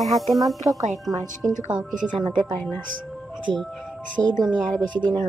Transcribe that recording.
হাতে মাত্র কয়েক মাস, কিন্তু কাউকে সে জানাতে পারে না যে সেই দুনিয়ার বেশি দিন।